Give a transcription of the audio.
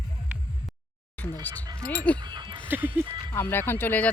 সুন্দর। আমরা এখন চলে যাচ্ছি।